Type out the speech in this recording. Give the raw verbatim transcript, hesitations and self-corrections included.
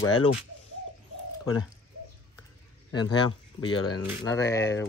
Rễ luôn. Coi nè, em thấy không? Bây giờ là nó ra.